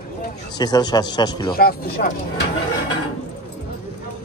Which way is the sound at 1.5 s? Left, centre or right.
Left.